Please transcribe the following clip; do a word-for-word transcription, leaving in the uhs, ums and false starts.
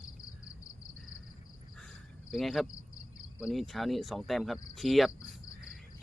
เป็นไงครับ วันนี้เช้านี้สองแต้มครับเฉียบ